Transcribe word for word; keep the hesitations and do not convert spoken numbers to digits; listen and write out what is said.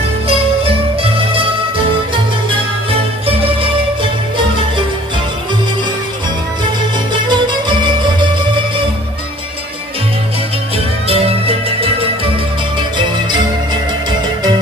(no speech)